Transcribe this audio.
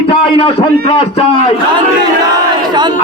চাই না সন্ত্রাস চাই?